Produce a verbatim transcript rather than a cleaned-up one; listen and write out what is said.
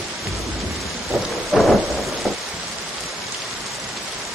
(no speech)